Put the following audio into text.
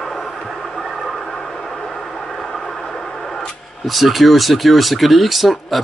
ICQ, ICQ, ICQDX.